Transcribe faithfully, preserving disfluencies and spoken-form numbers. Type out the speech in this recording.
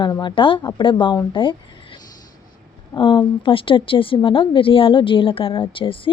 అనమాట, అప్పుడే బాగుంటాయి. ఫస్ట్ వచ్చేసి మనం మిరియాలు, జీలకర్ర వచ్చేసి.